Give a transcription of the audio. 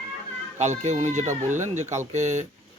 কালকে উনি যেটা বললেন যে কালকে